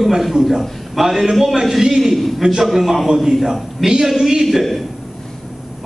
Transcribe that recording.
ܓܘ ܡܟܠܘܬܐ. ܒܐܡܪܐ ܝܠܗ ܡܘ ܡܟܠܝ ܠܝ ܡܢ ܫܩܠܢ ܡܥܡܘܕܝܬܐ؟ ܡܝ̈ܐ ܓܘ ܐܝܕܗ.